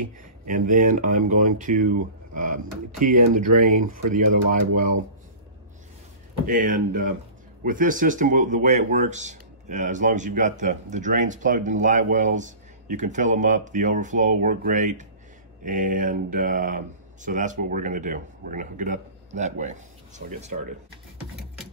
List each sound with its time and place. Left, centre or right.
0.2 s speech: right
6.4 s speech: right